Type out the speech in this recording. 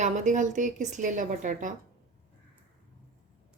यामध्ये घालते किसलेला बटाटा.